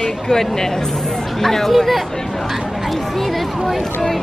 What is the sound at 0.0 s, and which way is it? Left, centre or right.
Speech, centre.